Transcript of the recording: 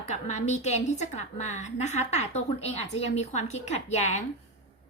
กลับมามีเกณฑ์ที่จะกลับมานะคะ แต่ตัวคุณเองอาจจะยังมีความคิดขัดแย้ง